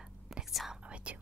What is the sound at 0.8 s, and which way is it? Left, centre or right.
Whispering, centre.